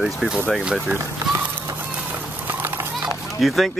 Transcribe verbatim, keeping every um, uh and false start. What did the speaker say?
These people taking pictures. You think